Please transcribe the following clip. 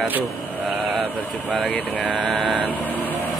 Wabarakatuh. Berjumpa lagi dengan